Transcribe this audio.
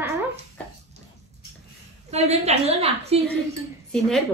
Thôi đến cả nữa nào, xin xin xin. Xin hết.